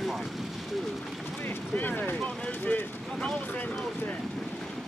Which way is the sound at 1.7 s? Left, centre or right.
Left.